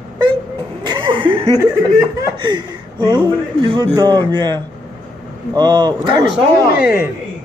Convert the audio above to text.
Oh, you look dumb, yeah. Oh, Diamond, Diamond.